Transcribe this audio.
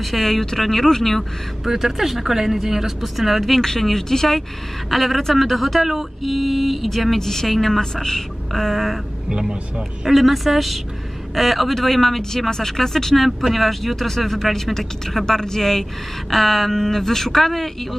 Się jutro nie różnił, bo jutro też na kolejny dzień rozpusty, nawet większy niż dzisiaj. Ale wracamy do hotelu i idziemy dzisiaj na masaż. Le massage. Le massage. Obydwoje mamy dzisiaj masaż klasyczny, ponieważ jutro sobie wybraliśmy taki trochę bardziej wyszukany i